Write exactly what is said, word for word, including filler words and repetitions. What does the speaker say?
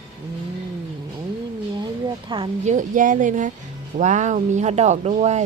นี่โอ้ยมีให้เลือกทานเยอะแยะเลยนะคะ ว้าว มีฮอทดอกด้วย